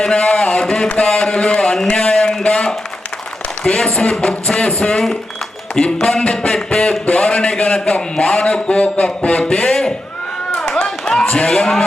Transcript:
అధికారులు అన్యాయంగా కేసులు బుక్ చేసి ఇబ్బంది పెట్టే ధోరణి గనక మానుకోకపోతే జగన్.